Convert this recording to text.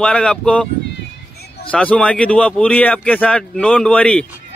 मुबारक आपको। सासू माँ की दुआ पूरी है आपके साथ, don't worry.